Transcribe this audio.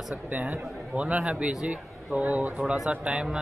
सकते हैं। ओनर है बिजी, तो थोड़ा सा टाइम।